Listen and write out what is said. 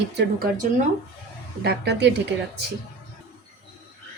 ভিতরে ঢোকার জন্য ঢাকনা দিয়ে ঢেকে রাখছি।